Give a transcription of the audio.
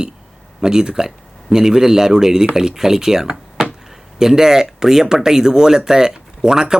മജീദ് ഖാൻ. ഞാൻ ഇവരെല്ലാവരോടും എഴുതി കളിക്കുകയാണ്. എന്റെ പ്രിയപ്പെട്ട ഇതുപോലത്തെ ഉണക്ക.